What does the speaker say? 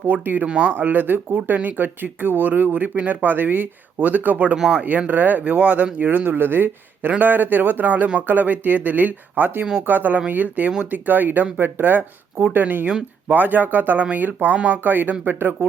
போட்டியிடுமா அல்லது கூட்டணி கட்சிக்கு ஒரு உறுப்பினர் பதவி ஒதுக்கப்படுமா என்ற விவாதம் எழுந்துள்ளது. 2024 மக்களவைத் தேர்தலில் அதிமுக தலைமையில் தேமுதிக இடம் பெற்ற கூட்டணியும், பாஜக தலைமையில் பாமக இடம் பெற்ற.